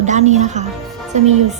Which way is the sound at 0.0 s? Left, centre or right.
Centre.